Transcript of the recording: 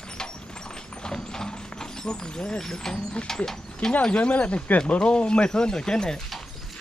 Cuốc ở dưới được cái rất tiện. Chính là ở dưới mới lại phải chuyển bro mệt hơn ở trên này.